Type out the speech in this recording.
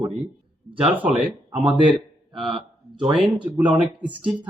করি, যার ফলে আমাদের জয়েন্টগুলো অনেক স্টিফ।